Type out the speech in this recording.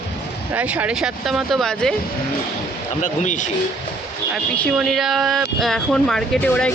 প্রায় 7:30 মতো বাজে। আমরা ঘুমিয়েছি। আর পিসিমণিরা এখন মার্কেটে ওরা।